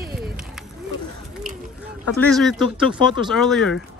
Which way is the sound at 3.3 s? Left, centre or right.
Centre.